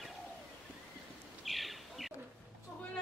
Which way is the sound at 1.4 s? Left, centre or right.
Centre.